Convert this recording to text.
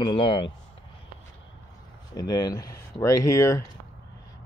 Along. And then right here,